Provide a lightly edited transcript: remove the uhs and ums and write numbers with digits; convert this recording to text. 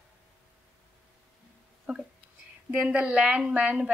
Okay, then the Landman